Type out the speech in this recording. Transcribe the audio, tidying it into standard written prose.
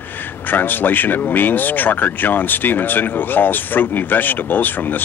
Translation, it means trucker John Stevenson, who hauls fruit and vegetables from the